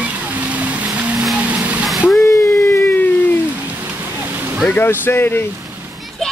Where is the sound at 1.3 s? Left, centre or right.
Right.